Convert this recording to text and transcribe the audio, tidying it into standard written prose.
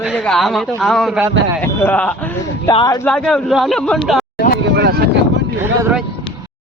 આમ આમ ખાતા હે. ટાઢ લાગે લાલે મન.